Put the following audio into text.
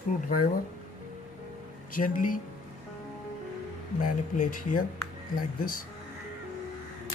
Screwdriver, gently manipulate here like this.